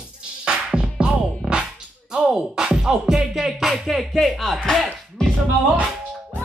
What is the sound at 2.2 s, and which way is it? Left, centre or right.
Speech, centre.